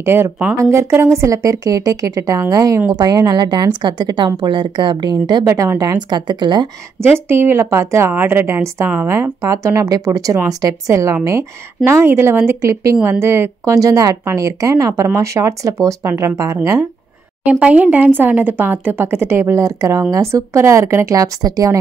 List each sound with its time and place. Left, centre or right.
0.0 s a woman's voice: right
2.9 s a woman's voice: right
5.4 s a woman's voice: right
7.0 s speech: right
8.1 s a woman's voice: right
17.5 s speech: centre; by 21.6 s right